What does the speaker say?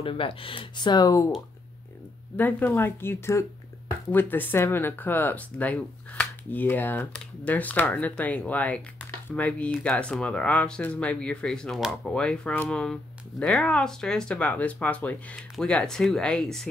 Back. So they feel like you took with the Seven of Cups, they're starting to think like maybe you got some other options. Maybe you're fixing to walk away from them. They're all stressed about this possibly. We got 2 eights.